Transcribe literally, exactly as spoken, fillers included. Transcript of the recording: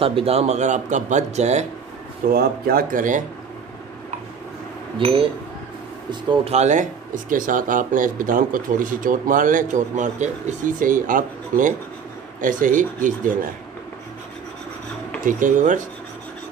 बादाम अगर आपका बच जाए तो आप क्या करें, ये इसको उठा लें, इसके साथ आपने इस बादाम को थोड़ी सी चोट मार लें, चोट मार के इसी से ही आपने ऐसे ही घिस देना है। ठीक है व्यूअर्स।